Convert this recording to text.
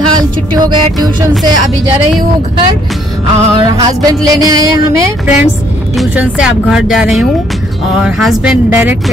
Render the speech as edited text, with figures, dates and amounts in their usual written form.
हाल छुट्टी हो गया ट्यूशन से, अभी जा रही हूँ घर और हस्बैंड लेने आए हैं हमें। फ्रेंड्स ट्यूशन से अब घर जा रही हूँ और हस्बैंड डायरेक्ट।